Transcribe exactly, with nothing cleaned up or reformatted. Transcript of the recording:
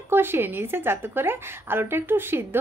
কষিয়ে নিয়েছি যাতে করে আলুটা একটু সিদ্ধ।